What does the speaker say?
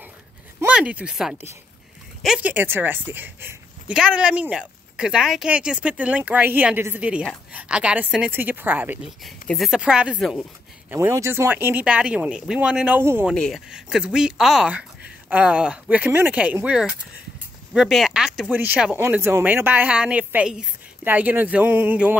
Monday through Sunday. If you're interested, you gotta let me know, because I can't just put the link right here under this video. I gotta send it to you privately, because it's a private Zoom. And we don't just want anybody on it. We want to know who on there, because we're communicating. We're being active with each other on the Zoom. Ain't nobody hiding their face. You know, you get on Zoom, you don't